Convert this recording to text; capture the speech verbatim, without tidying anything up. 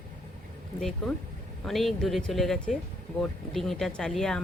দেখুন অনেক দূরে চলে গেছে বোট, ডিঙিটা চালিয়ে।